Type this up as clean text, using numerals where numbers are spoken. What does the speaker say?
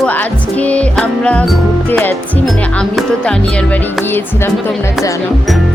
তো আজকে আমরা ঘুরতে যাচ্ছি, মানে আমি তো তানিয়ার বাড়ি গিয়েছিলাম, তোমরা জানো।